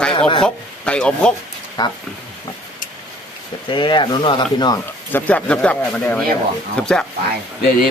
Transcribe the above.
ไก่อบครก ไก่อบครก ครับ แซ่บๆ นัวๆ ครับพี่น้อง แซ่บๆ แซ่บๆ มาเด้อ มาเด้อ แซ่บๆ ไป เดี๋ยวนี้